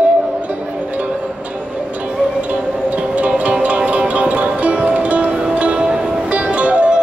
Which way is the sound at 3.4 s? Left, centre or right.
Right.